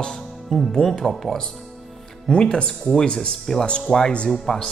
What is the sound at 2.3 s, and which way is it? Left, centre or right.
Speech, left.